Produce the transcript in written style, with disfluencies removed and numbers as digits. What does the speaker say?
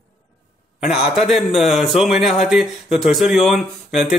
आनी आतां ते 6 म्हयने आहा ती थंयसर येवन ते.